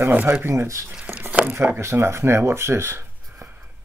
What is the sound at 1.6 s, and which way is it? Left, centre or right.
Speech, right.